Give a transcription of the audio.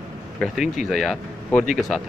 बेहतरीन चीज़ है यार, 4G के साथ।